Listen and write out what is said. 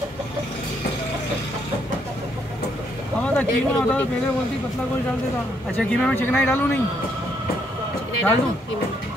अब तो कीमा होता तो पहले बोलती पतला गोश्त डाल देता। अच्छा कीमे में चिकनाई डालूँ नहीं? डाल दूँ? कीमे में।